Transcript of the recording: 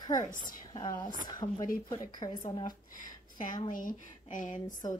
Cursed. Somebody put a curse on our family, and so.